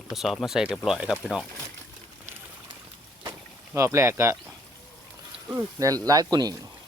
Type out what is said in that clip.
กระสอบมาใส่เรียบร้อยครับพี่น้อง รอบแรกก็ได้หลายกว่านี้